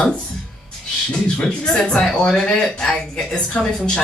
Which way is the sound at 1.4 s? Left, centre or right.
Centre.